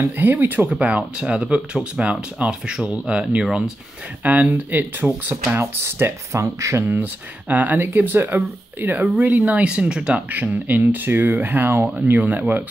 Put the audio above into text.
And here we talk about, the book talks about artificial neurons, and it talks about step functions, and it gives a really nice introduction into how neural networks